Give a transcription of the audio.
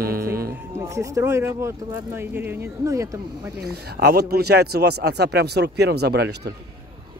Медсестрой работала в одной деревне. Ну, я там маленько. А вот, получается, у вас отца прям в 41-м забрали, что ли?